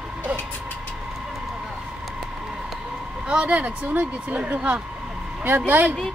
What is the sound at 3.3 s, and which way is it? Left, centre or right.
Speech, right.